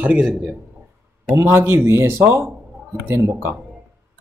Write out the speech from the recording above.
다르게 해석이 돼요. 뭐뭐 하기 위해서, 이때는 뭘까?